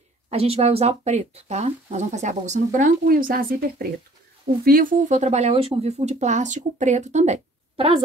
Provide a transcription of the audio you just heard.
A gente vai usar o preto, tá? Nós vamos fazer a bolsa no branco e usar zíper preto. O vivo, vou trabalhar hoje com vivo de plástico preto também. Para as